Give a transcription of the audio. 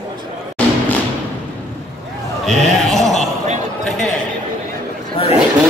Yeah, oh, dang.